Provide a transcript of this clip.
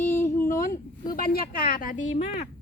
ตรงนู้นคือบรรยากาศอ่ะดีมาก